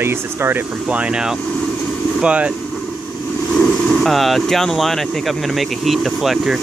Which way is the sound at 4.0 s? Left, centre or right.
Centre.